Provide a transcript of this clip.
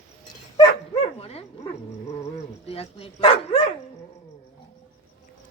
পরে 2-1 মিনিট পরে।